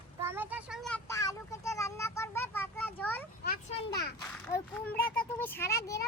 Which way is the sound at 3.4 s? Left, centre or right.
Left.